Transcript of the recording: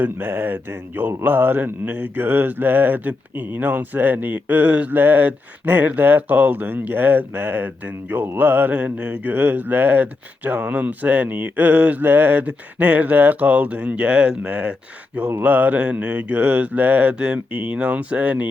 Dönmedin, yollarını gözledim, inan seni özledim. Nerede kaldın gelmedin, yollarını gözledim. Canım seni özledim, nerede kaldın gelmedin. Yollarını gözledim, inan seni.